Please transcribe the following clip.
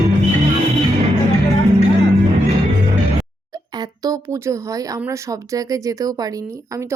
এত পুজো হয়, আমরা সব জায়গায় যেতেও পারিনি। আমি তো।